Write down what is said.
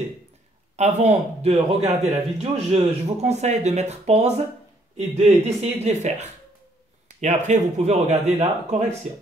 Avant de regarder la vidéo, je vous conseille de mettre pause et d'essayer de les faire. Et après, vous pouvez regarder la correction.